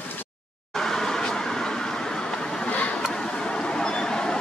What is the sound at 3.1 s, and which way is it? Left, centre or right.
Vehicle, centre.